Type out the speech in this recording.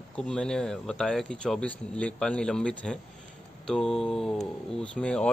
आपको मैंने बताया कि 24 लेखपाल निलंबित हैं, तो उसमें और।